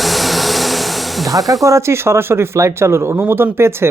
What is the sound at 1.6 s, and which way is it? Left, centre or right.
Speech, right.